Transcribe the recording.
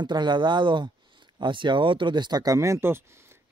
Trasladados hacia otros destacamentos.